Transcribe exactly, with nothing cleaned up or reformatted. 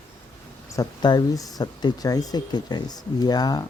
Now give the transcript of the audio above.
सत्तावीस सत्तेचाळीस एक्केचाळीस या.